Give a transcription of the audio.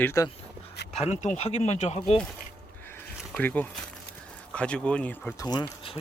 일단 다른 통 확인 먼저 하고, 그리고 가지고 온 이 벌통을.